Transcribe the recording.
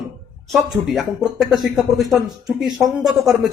সব ছুটি। এখন প্রত্যেকটা শিক্ষা প্রতিষ্ঠান ছুটি সঙ্গত কারণে।